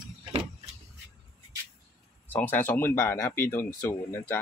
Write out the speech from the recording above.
220,000 บาทนะครับ ปี 10นะจ๊ะ